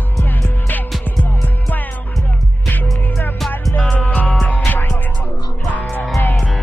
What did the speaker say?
Can't back it up. Wound up. Served by little.